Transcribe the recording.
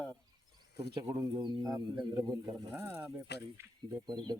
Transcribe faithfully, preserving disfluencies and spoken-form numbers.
तुमच्याकडून घेऊन डबल करतात. हा, व्यापारी. व्यापारी.